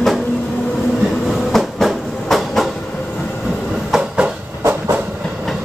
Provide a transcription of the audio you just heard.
(no speech)